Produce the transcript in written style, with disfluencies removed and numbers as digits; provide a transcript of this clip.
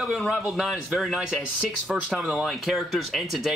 Unrivaled 9 is very nice. It has 6 first time in the line characters, and today